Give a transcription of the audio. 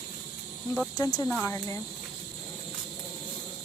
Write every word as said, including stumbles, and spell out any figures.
Ba't dyan si Nang Arlene?